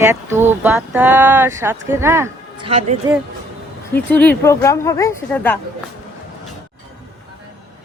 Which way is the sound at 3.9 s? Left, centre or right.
Centre.